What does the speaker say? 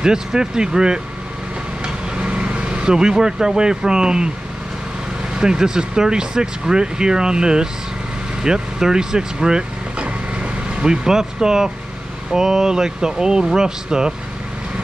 This 50 grit, so we worked our way from, I think this is 36 grit here on this. Yep, 36 grit. We buffed off all like the old rough stuff.